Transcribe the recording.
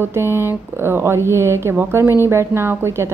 होते हैं और ये है कि वॉकर में नहीं बैठना, कोई कहता।